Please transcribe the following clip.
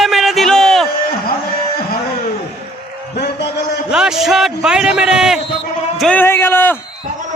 মেরে দিল, last shot বাইরে মেরে জয়ী হয়ে গেল।